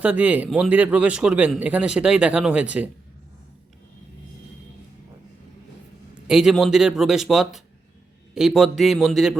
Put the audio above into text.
দিয়ে মন্দিরে প্রবেশ করবেন, এখানে সেটাই দেখানো হয়েছে। এই যে মন্দিরের প্রবেশ পথ, এই পথ দিয়েই মন্দিরে।